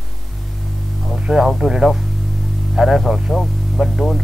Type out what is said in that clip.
I will show you how to rid of errors also, but don't.